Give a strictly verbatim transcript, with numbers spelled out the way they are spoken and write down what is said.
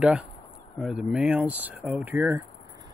Are the males out here.